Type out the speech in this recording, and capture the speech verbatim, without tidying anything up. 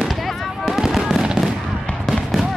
That's a four.